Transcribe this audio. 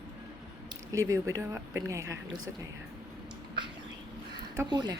รีวิวไปด้วยว่าเป็นไงคะ รู้สึกไงคะ ก็พูดเลย